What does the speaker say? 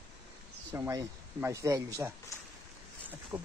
São mais velhos já. Ficou.